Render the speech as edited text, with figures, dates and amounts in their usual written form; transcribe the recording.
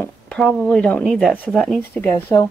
Probably don't need that, so that needs to go. So